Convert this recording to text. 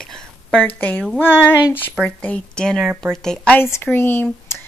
Birthday lunch, birthday dinner, birthday ice cream.